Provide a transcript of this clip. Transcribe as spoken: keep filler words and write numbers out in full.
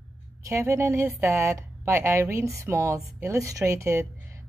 Kevin and His Dad by Irene Smalls, illustrated.